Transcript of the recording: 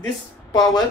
This power.